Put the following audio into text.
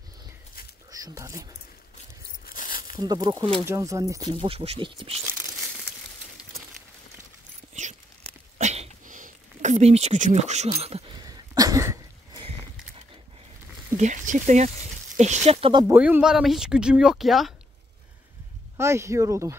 Dur şunu da alayım. Bunda brokoli olacağını zannetmiyorum. Boş boşuna ektim işte. Kız benim hiç gücüm yok şu anda. Gerçekten ya. Eşek kadar boyum var ama hiç gücüm yok ya. Ay yoruldum.